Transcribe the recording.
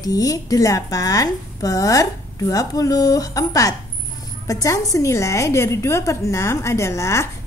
Jadi 8/24. Pecahan senilai dari 2/6 adalah